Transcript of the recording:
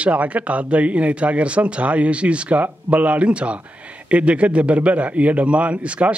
Shaaca ka qaaday inay taageersan tahay heshiiska ballaadhinta ee dekadda Berbera iyo dhammaan iskaashi.